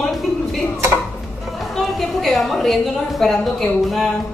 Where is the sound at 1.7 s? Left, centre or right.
Centre.